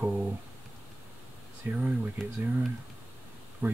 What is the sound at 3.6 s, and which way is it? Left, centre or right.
Speech, right.